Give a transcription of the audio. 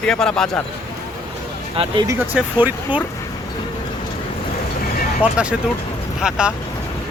টিয়াপাড়া বাজার। আর এইদিক হচ্ছে ফরিদপুর পদ্মা সেতু, ঢাকা।